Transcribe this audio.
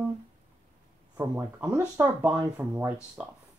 From like, I'm going to start buying from Right Stuf.